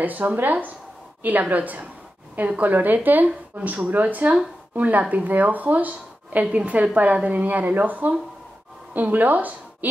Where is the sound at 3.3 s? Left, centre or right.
Right.